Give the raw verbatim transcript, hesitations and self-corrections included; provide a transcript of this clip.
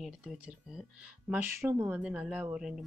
எடுத்து வச்சுருக்கேன். மஷ்ரூமை வந்து நல்லா ஒரு ரெண்டு.